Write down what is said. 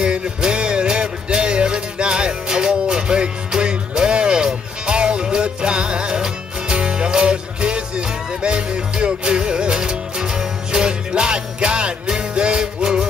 In your bed every day, every night. I wanna make sweet love all of the time. Your hugs and kisses, they make me feel good, just like I knew they would.